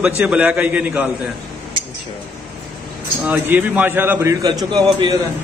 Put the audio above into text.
बच्चे ब्लैक आई के निकालते हैं। अच्छा। ये भी माशाल्लाह ब्रीड कर चुका हुआ पेयर है।